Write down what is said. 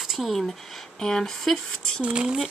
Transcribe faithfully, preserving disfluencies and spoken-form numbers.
fifteen, and fifteen.